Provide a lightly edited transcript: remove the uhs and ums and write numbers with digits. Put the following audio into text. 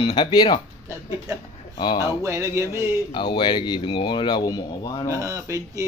Habis dah. Habis dah. Awal lagi habis. Awal lagi sungguh lah rumah apa tu. Ha, pencen.